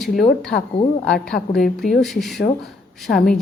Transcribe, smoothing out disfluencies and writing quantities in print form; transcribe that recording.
ছিল ঠাকুর আর ঠাকুরের প্রিয় শিষ্য স্বামী।